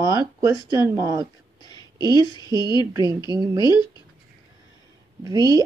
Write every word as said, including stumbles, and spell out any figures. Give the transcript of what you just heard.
Mark, question mark. Is he drinking milk? We.